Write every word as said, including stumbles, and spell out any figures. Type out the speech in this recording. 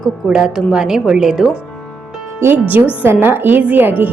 ಕೂಡ ತುಂಬಾ ಒಳ್ಳೆಯದು. ಈ ಜ್ಯೂಸನ್ನು ಈಸಿಯಾಗಿ.